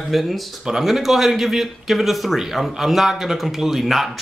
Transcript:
Mittens, but I'm gonna go ahead and give it a 3. I'm not gonna completely not